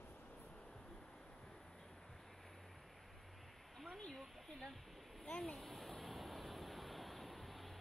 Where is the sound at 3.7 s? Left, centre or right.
Centre.